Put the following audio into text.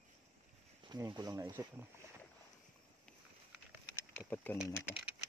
Ngayon ko lang naisip, ano. Dapat kanina pa.